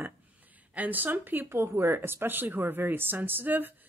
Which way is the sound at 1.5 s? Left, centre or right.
Right.